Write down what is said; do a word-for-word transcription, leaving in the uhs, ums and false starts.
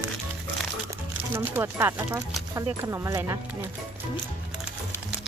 ขนมถั่วตัดแล้วก็เขาเรียกขนมอะไรนะเนี่ย